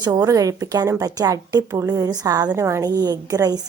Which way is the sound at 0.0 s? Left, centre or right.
Right.